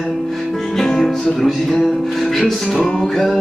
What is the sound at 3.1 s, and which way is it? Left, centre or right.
Music, centre.